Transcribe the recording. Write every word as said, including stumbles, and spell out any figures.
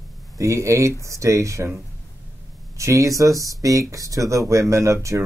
The eighth station. Jesus speaks to the women of Jerusalem.